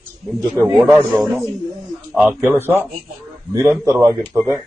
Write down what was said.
ನಿಮ್ ಜೊತೆ ಓಡಾಡಿದವನು. ಆ ಕೆಲಸ ನಿರಂತರವಾಗಿರ್ತದೆ.